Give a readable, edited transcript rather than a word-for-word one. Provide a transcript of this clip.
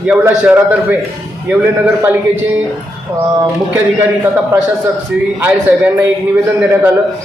येवला शहरातर्फे येवले नगरपालिकेचे मुख्याधिकारी तथा प्रशासक श्री आयर साहेब यांना एक निवेदन देण्यात आलं.